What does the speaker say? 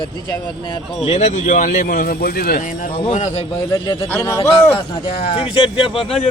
ले ना तुझे आणले म्हणून बोलते तर. नाही ना, बैलच लेतात. अरे मामा. ना त्या.